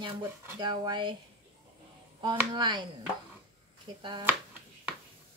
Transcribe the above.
Menyambut gawai online. Kita.